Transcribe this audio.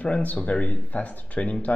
So very fast training time.